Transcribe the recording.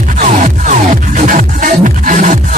(no speech)